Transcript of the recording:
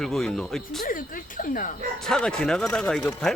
들고 있노? 중간에 끓겼나? 차가 지나가다가 이거 발.